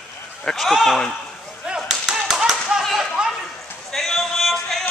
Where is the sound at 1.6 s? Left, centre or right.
Centre.